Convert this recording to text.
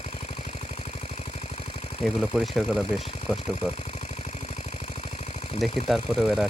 এগুলো পরিষ্কার করা বেশ কষ্টকর। দেখি তারপরেও এরা।